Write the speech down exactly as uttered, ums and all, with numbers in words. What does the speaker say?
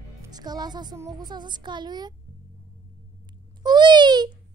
Шкала Сасу Могуса зашкалює. Уй!